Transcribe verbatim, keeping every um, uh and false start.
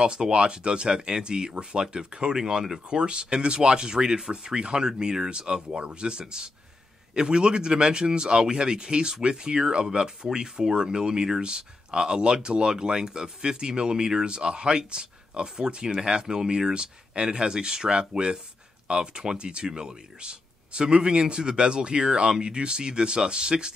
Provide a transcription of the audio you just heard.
The watch, it does have anti-reflective coating on it, of course, and this watch is rated for three hundred meters of water resistance. If we look at the dimensions, uh, we have a case width here of about forty-four millimeters, uh, a lug-to-lug length of fifty millimeters, a height of fourteen and a half millimeters, and it has a strap width of twenty-two millimeters. So moving into the bezel here, um, you do see this uh, sixty